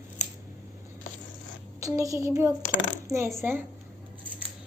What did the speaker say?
İçindeki gibi yok ki. Neyse.